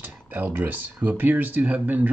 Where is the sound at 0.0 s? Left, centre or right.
Right.